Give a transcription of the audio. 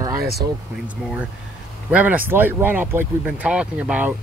Our ISO queens more. We're having a slight run up like we've been talking about.